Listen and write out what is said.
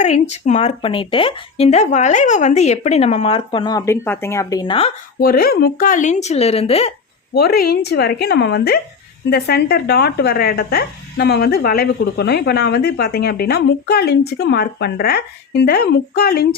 இன்ச்சுக்கு மார்க் பண்ணிவிட்டு இந்த வளைவை வந்து எப்படி நம்ம மார்க் பண்ணோம் அப்படின்னு பார்த்தீங்க அப்படின்னா ஒரு 3/4 இன்ச்சிலிருந்து 1 இன்ச் வரைக்கும் நம்ம வந்து இந்த சென்டர் டாட் வர்ற இடத்த நம்ம வந்து வளைவு கொடுக்கணும். இப்போ நான் வந்து பார்த்தீங்க அப்படின்னா 3/4 இன்ச்சுக்கு மார்க் பண்ணுறேன். இந்த 3/4 இன்ச்.